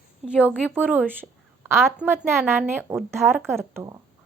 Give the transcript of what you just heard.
योगी पुरुष आत्मज्ञानाने उद्धार करतो.